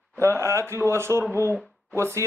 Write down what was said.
أكل وشرب وثياب.